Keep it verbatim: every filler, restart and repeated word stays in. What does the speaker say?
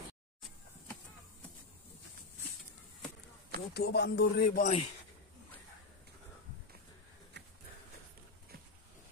কত বান্দর রে ভাই।